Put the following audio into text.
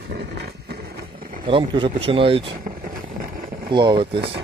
Рамки вже починають плавитись.